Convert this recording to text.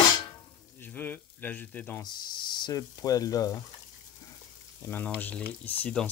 Je veux l'ajouter dans ce poêle-là. Et maintenant, je l'ai ici dans